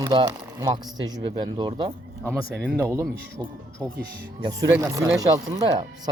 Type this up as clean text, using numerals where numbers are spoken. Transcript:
Da max tecrübe bende orada. Ama senin de oğlum iş çok çok iş. Ya sürekli güneş altında ya.